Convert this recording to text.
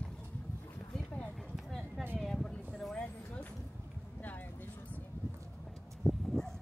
Zi pe aia care e aia pârlită rău? Aia de jos? Da, aia de jos e.